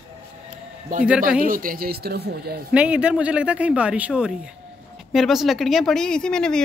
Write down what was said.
इधर कहीं होते हैं, चाहे इस तरफ हो जाए। नहीं, इधर मुझे लगता है कहीं बारिश हो रही है। मेरे पास लकड़ियाँ पड़ी हुई थी, मैंने।